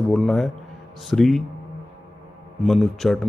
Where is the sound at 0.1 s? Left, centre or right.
Centre.